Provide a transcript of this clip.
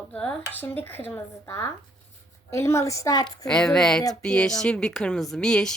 Oldu. Şimdi kırmızı da. Elim alıştı artık. Hızlı hızlı Evet, bir yapıyorum. yeşil, bir kırmızı, bir yeşil.